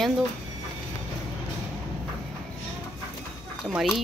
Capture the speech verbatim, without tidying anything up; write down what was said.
Amarillo.